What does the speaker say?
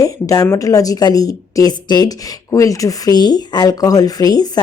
Dermatologically tested, cruelty free, alcohol free.